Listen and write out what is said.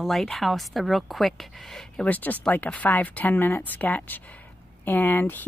Lighthouse, the real quick, it was just like a 5-10 minute sketch. And